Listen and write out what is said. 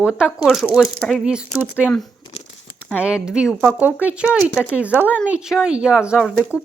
Також ось привіз тут дві упаковки чаю, такий зелений чай я завжди купую.